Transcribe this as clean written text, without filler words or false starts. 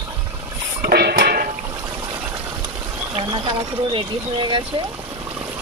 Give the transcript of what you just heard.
রান্নাটা আমার পুরো রেডি হয়ে গেছে।